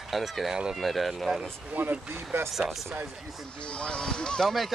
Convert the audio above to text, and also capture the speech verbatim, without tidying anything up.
I'm just kidding. I love my dad and all of them. That is one of the best It's awesome. exercises you can do. Don't make